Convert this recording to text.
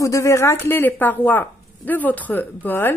Vous devez racler les parois de votre bol.